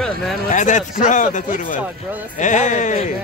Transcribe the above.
Man, what's up? That's Grub. That's what it was. Bro. That's the guy right there, man.